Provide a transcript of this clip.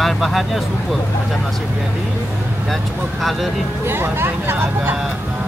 Bahan-bahannya serupa macam nasi biryani dan cuma colouring tu warnanya agak.